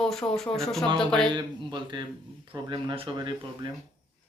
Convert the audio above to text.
Show show show শব্দ করে। বলতে প্রবলেম না, সবারই প্রবলেম।